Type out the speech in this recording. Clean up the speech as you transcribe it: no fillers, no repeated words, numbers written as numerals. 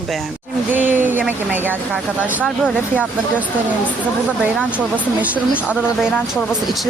Beğendim. Şimdi yemek yemeye geldik arkadaşlar. Böyle fiyatları göstereyim size. Burada beyran çorbası meşhurmuş. Adada beyran çorbası içilir.